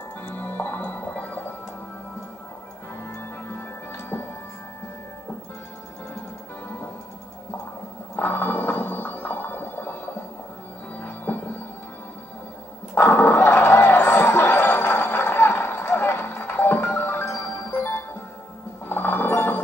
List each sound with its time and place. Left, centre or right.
0.2 s music: left
3.0 s music: left
8.2 s a sound: left
11.0 s music: left
12.9 s a sound: left
18.9 s music: left